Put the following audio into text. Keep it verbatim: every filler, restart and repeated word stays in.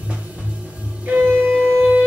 (no speech)